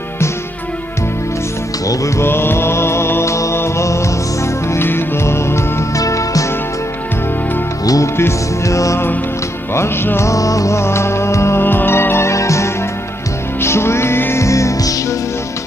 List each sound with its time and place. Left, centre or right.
1.9 s mantra: left
4.7 s music: left
5.9 s music: left
7.8 s music: left